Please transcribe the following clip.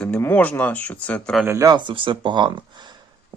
Не можна, що це траля-ля, це все погано.